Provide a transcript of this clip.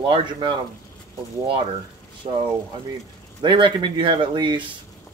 Large amount of water. So, I mean, they recommend you have at least